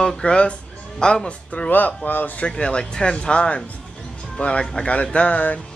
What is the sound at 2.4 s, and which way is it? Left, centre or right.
Speech, left.